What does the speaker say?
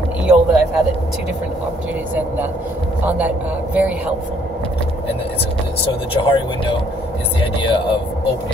EOL that I've had at two different opportunities, and found that very helpful. And so the Johari window is the idea of opening.